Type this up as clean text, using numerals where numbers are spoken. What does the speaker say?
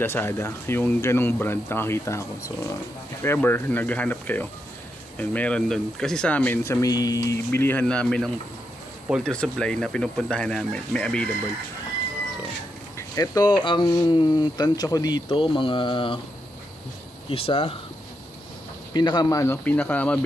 Lazada, yung ganong brand nakakita ako. So if ever naghahanap kayo, and meron doon. Kasi sa amin, sa may bilihan namin ng poultry supply na pinupuntahan namin, may available. So ito ang tansya ko dito, mga isa pinaka.